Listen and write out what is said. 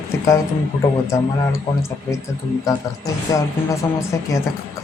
ते काय तुम्ही खोटं बोलता, मला अडकवण्याचा प्रयत्न तुम्ही का करता? इथे अर्जुनला समजतं की आता.